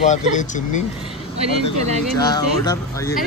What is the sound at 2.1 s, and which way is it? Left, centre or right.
Speech, centre.